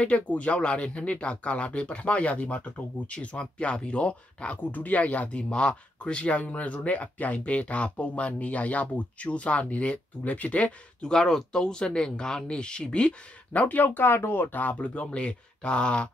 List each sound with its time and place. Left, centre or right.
0.0 s speech: left
4.6 s speech: left
11.0 s speech: centre
13.5 s speech: left
14.0 s speech: left